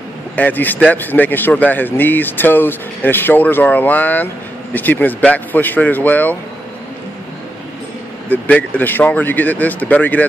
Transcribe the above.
As he steps, he's making sure that his knees, toes, and his shoulders are aligned. He's keeping his back foot straight as well. The stronger you get at this, the better you get at